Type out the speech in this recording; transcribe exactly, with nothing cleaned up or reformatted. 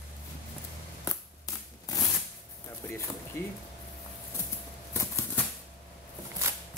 Abrir isso daqui.